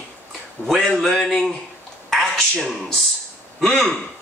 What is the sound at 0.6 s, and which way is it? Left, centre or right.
Speech, left.